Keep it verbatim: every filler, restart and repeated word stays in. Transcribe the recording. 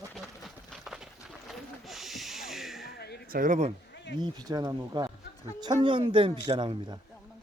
자, 여러분, 이 비자나무가 그 천년된 비자나무입니다.